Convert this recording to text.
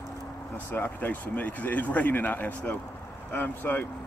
That's happy days for me because it is raining out here still. So.